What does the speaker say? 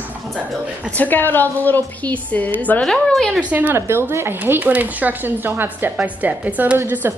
Once I build it. I took out all the little pieces, but I don't really understand how to build it. I hate when instructions don't have step-by-step. It's literally just a